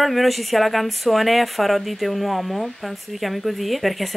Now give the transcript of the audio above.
Almeno ci sia la canzone Farò di te un uomo, penso si chiami così, perché se